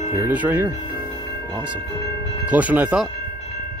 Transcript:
Here it is right here. Awesome. Closer than I thought.